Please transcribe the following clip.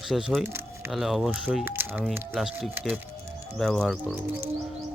Success হই, তাহলে অবশ্যই আমি প্লাস্টিক টেপ ব্যবহার করব।